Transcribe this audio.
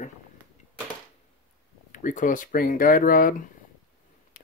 Recoil spring and guide rod.